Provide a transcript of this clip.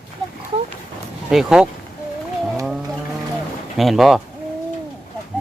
เลข 6 เลข 6 อ๋อ แม่นบ่?